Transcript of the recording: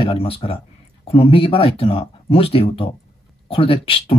がありますから、この右払いっていうのは文字で言うと、これできちっと。